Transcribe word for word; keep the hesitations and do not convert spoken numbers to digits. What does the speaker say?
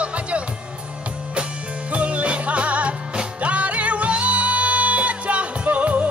Maju. Kulihat dari wajahmu.